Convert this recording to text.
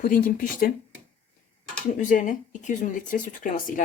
Pudingim pişti. Şimdi üzerine 200 ml süt kreması ilave.